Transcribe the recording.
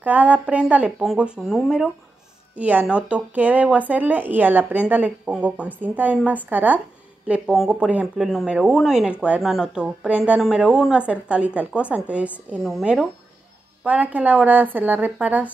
Cada prenda le pongo su número y anoto qué debo hacerle, y a la prenda le pongo con cinta de enmascarar, le pongo por ejemplo el número 1 y en el cuaderno anoto prenda número 1, hacer tal y tal cosa, entonces el número, para que a la hora de hacer la reparación.